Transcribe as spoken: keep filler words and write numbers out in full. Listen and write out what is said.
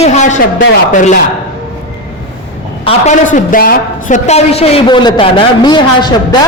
हा शब्द वापरला. आपण सुद्धा स्वतःविषयी बोलताना मी हा शब्द.